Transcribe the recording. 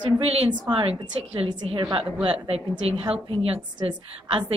It's been really inspiring, particularly to hear about the work they've been doing helping youngsters as they